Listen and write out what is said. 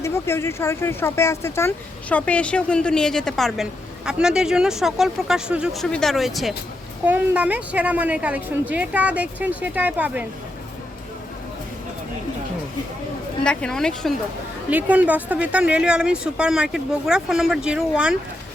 দিব। কেউ যদি সরাসরি শপে আসতে চান, শপে এসেও কিন্তু নিয়ে যেতে পারবেন। আপনাদের জন্য সকল প্রকার সুযোগ সুবিধা রয়েছে। কম দামে সেরা মানের কালেকশন, যেটা দেখছেন সেটাই পাবেন। দেখেন অনেক সুন্দর। লিখন বস্ত্রবিতান, railway Alamin super market, Bogura. Phone number 01।